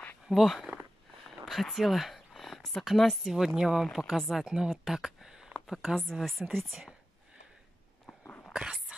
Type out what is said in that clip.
Во, хотела с окна сегодня вам показать, но вот так показываю. Смотрите. Красота.